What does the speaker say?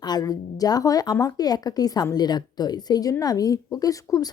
আর যা হয় আমাকে একাকেই সামলে রাখতে হয়, সেই জন্য আমি ওকে খুব।